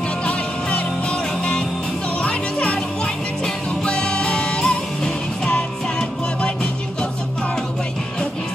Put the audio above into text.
I thought you headed for a mess, so I just had to wipe the tears away. Singing sad, sad boy, why did you go so far away? You left me.